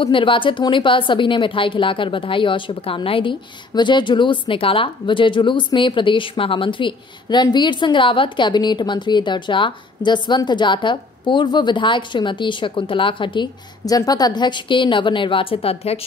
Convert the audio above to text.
निर्वाचित होने पर सभी ने मिठाई खिलाकर बधाई और शुभकामनाएं दी। विजय जुलूस निकाला। विजय जुलूस में प्रदेश महामंत्री रणवीर सिंह रावत, कैबिनेट मंत्री दर्जा जसवंत जाटव, पूर्व विधायक श्रीमती शकुंतला खटीक, जनपद अध्यक्ष के नवनिर्वाचित अध्यक्ष।